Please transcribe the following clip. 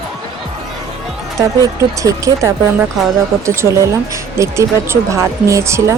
তারপর একটু থেকে তারপর আমরা খাওয়া দাওয়া করতে চলে এলাম। দেখতেই পাচ্ছ ভাত নিয়েছিলাম।